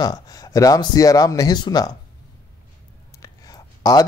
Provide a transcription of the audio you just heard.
राम सिया राम नहीं सुना। आदि।